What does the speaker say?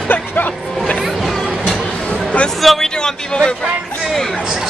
This is what we do on People Mover. Mackenzie!